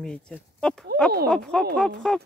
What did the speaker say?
Умеете. Оп, оп, хоп, хоп, хоп, хоп.